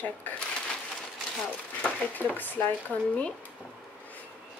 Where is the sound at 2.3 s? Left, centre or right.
Left.